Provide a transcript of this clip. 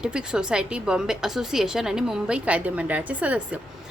Scientific society, Bombay association आणि मुंबई कायदे मंडळाचे सदस्य.